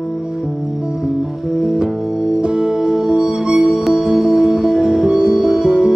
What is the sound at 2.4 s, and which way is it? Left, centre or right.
Music, centre.